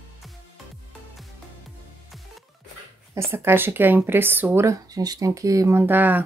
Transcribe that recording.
Essa caixa aqui é a impressora, a gente tem que mandar